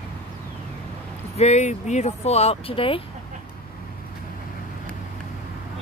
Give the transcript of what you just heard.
Very beautiful out today.